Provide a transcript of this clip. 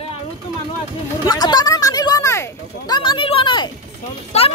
তই মানে মানি লোৱা নাই, তই মানি লোৱা নাই, তই।